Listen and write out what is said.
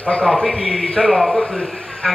ประกอบพิธีชะลอก็คือ